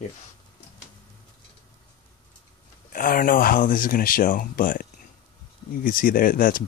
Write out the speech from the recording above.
Here. I don't know how this is gonna show, but you can see there that's